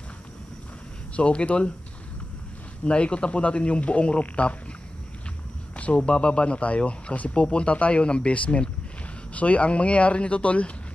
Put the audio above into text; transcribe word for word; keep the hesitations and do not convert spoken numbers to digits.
So okay tol, naikot na po natin yung buong rooftop. So bababa na tayo kasi pupunta tayo ng basement. So ang mangyayari nito tol,